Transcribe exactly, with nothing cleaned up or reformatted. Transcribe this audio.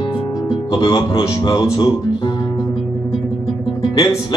To była prośba o cud. Więc